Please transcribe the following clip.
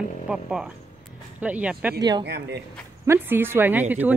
เปาะๆ ละเอียดแป๊บเดียว งามเด้ มันสีสวยไงพี่ทูน